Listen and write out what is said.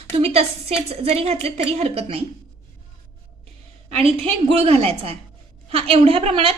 तुम्ही तसेच जरी घातले तरी हरकत नाही. आणि इथे गूळ घालायचा आहे. हा एवढ्या प्रमाणात.